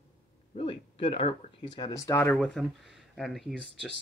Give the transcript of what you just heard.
Really good artwork. He's got his daughter with him, and he's just